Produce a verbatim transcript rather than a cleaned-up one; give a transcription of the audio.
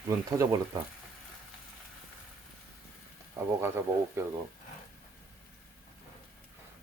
이건 터져버렸다. 바로 가서 먹어볼게요, 이거.